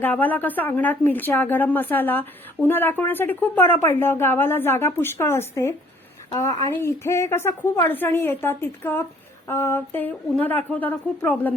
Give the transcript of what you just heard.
गावाला कसं अंगणात मिरच्या, गरम मसाला उन्हा दाखवण्यासाठी खूप बरं पडलं. गावाला जागा पुष्कळ असते आणि इथे कसं खूप अडचणी येतात, तितकं ते उन्हं दाखवताना खूप प्रॉब्लेम.